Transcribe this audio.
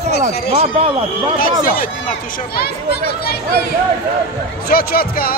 2 балла, 2 балла. Так сделать и на туше пойдет. Все четко.